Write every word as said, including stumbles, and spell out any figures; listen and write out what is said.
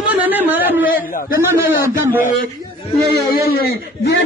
Mama ne mara nue, le mama yo gambe. Ye ye ye ye.